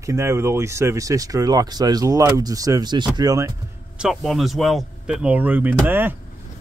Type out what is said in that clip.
In there with all your service history. Like I say, there's loads of service history on it. Top one as well, bit more room in there.